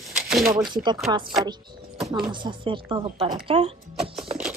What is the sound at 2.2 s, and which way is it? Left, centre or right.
Speech, centre.